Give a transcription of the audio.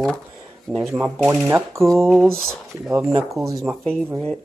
And there's my boy Knuckles. Love Knuckles, he's my favorite.